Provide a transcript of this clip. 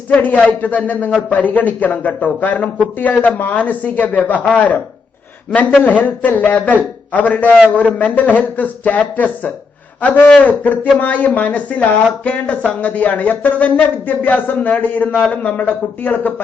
Study ആയിട്ട് തന്നെ നിങ്ങൾ പരിഗണിക്കണം കേട്ടോ. കാരണം കുട്ടികളുടെ മാനസിക വ്യവഹാരം, mental health level, അവരുടെ ഒരു mental health status, അത് കൃത്യമായി മനസ്സിലാക്കേണ്ട സംഗതിയാണ്. എത്ര തന്നെ വിദ്യാഭ്യാസം നേടിയിരുന്നാലും നമ്മുടെ കുട്ടികൾക്ക്.